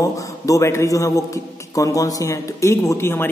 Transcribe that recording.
दो बैटरी जो है वो कौन कौन सी हैं? तो एक होती है हमारी।